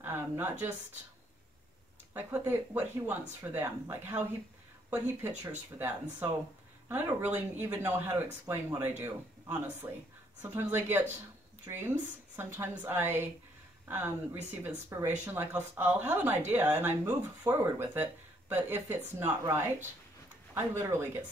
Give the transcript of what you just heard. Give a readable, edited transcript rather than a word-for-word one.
Not just like what He wants for them, like what He pictures for that. And so, and I don't really even know how to explain what I do, honestly. Sometimes I get dreams. Sometimes I receive inspiration. Like I'll have an idea and I move forward with it. But if it's not right, I literally get